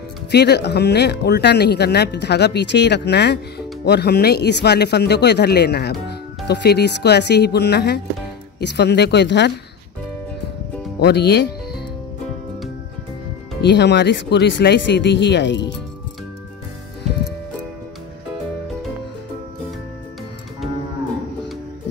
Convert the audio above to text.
फिर हमने उल्टा नहीं करना है, धागा पीछे ही रखना है और हमने इस वाले फंदे को इधर लेना है। अब तो फिर इसको ऐसे ही बुनना है, इस फंदे को इधर, और ये हमारी पूरी सिलाई सीधी ही आएगी।